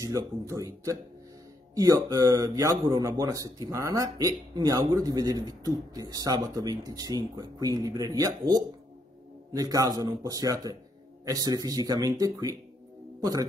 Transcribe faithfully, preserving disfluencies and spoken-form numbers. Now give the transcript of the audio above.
Punto it. Io eh, vi auguro una buona settimana e mi auguro di vedervi tutti sabato venticinque qui in libreria o, nel caso non possiate essere fisicamente qui, potrete